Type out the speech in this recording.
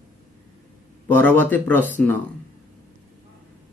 ପରବର୍ତ୍ତୀ ପ୍ରଶ୍ନ।